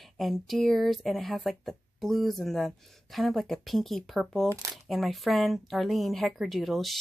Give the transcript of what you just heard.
and deers, and it has like the blues and the kind of like a pinky purple. And my friend Arlene Heckerdoodle,